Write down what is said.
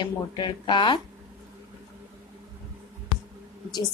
Motor car.